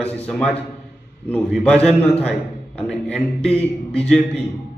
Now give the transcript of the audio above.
સમાજનું વિભાજન ન થાય અને એન્ટી બીજેપી.